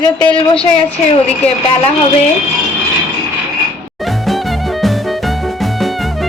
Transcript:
তেল বসে গেছে, ওদিকে বেলা হবে।